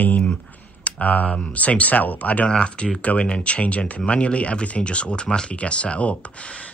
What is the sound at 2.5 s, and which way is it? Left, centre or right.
Speech, left.